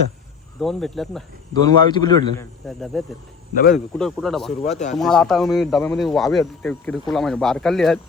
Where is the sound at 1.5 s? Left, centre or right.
Centre.